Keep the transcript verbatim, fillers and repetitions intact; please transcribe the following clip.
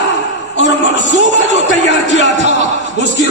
और मंसूबा जो तैयार किया था उसकी।